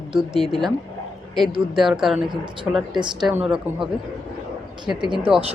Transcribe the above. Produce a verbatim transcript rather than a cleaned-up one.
দুধ দিয়ে দিলাম। এই দুধ দেওয়ার কারণে কিন্তু ছোলার টেস্টটা অন্যরকম হবে, খেতে কিন্তু অস।